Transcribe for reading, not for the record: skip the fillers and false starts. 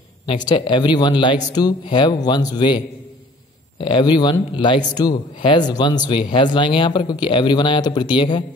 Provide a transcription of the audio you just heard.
Next है everyone likes to have one's way, everyone likes to has one's way, has लाएंगे यहाँ पर क्योंकि एवरी वन आया तो प्रत्येक है।